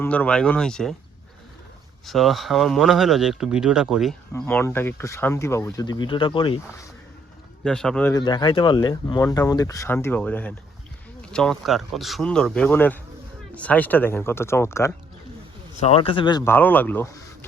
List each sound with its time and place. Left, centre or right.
0.0 s speech: centre
2.0 s speech: centre
7.6 s speech: centre
15.8 s speech: centre